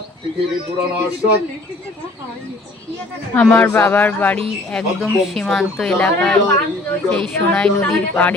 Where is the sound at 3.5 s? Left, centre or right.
Left.